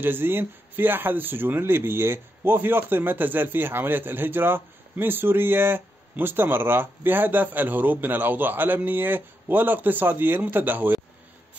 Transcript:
المحتجزين في أحد السجون الليبية، وفي وقت ما تزال فيه عملية الهجرة من سوريا مستمرة بهدف الهروب من الأوضاع الأمنية والاقتصادية المتدهورة.